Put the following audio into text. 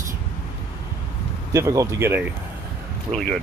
Difficult to get a really good.